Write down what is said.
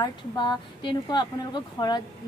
বা তেনেকুৱা আপোনালোকৰ ঘৰত।